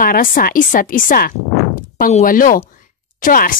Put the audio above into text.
Para sa isa't isa. Pangwalo, trust.